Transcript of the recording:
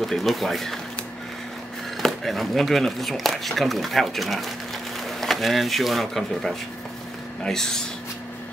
What they look like. And I'm wondering if this one actually comes with a pouch or not. And sure enough, comes with a pouch. Nice.